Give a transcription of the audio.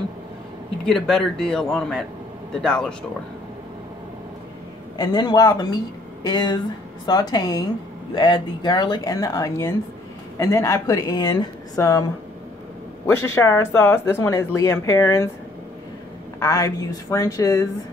You'd get a better deal on them at the dollar store. And then while the meat is sauteing, you add the garlic and the onions. And then I put in some Worcestershire sauce. This one is Lea & Perrins. I've used French's.